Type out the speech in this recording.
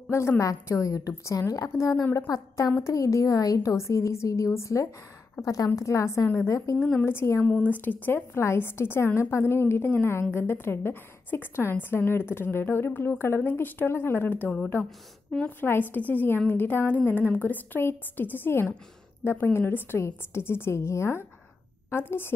Welcome back to YouTube channel. അപ്പോൾ ഇതാ നമ്മുടെ 10ാമത്തെ വീഡിയോ ആയിട്ടോ സീരീസ് വീഡിയോസിൽ 10ാമത്തെ ക്ലാസ്സാണിത്. പിന്നെ നമ്മൾ ചെയ്യാൻ പോകുന്ന സ്റ്റിച്ച് ഫ്ലൈ സ്റ്റിച്ചാണ്. അപ്പോൾ അതിന് വേണ്ടിയിട്ട് ഞാൻ ആങ്കറിന്റെ ത്രെഡ് 6 സ്ട്രാൻഡ്സിൽ തന്നെ എടുത്തിട്ടുണ്ട് കേട്ടോ. ഒരു ബ്ലൂ കളർ, നിങ്ങൾക്ക് ഇഷ്ടമുള്ള കളർ എടുത്തോളൂ കേട്ടോ. നിങ്ങൾ ഫ്ലൈ സ്റ്റിച്ച് ചെയ്യാൻ വേണ്ടിയിട്ട് ആദ്യം തന്നെ നമുക്കൊരു സ്ട്രെയിറ്റ് സ്റ്റിച്ച് ചെയ്യണം. ഇതപ്പോൾ ഇങ്ങനെ ഒരു സ്ട്രെയിറ്റ് സ്റ്റിച്ച് ചെയ്യുക. അതിന്